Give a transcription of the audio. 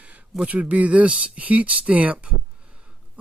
which would be this heat stamp.